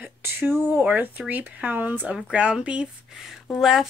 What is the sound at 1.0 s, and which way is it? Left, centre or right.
Speech, right.